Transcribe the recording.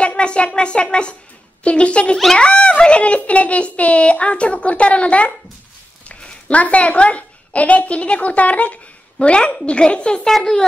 Yaklaş yaklaş yaklaş. Fil düşecek üstüne. Aa, Bulem'in üstüne düştü. Al çabuk kurtar onu da. Masaya koy. Evet, fili de kurtardık. Bulem bir garip sesler duyuyor.